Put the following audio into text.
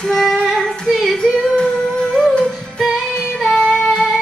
Christmas is you, baby.